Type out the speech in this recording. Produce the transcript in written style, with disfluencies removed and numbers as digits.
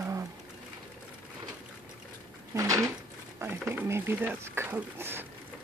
Maybe, I think maybe that's coats.